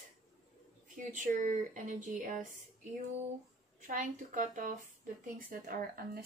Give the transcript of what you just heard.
Future energy as you trying to cut off the things that are unnecessary.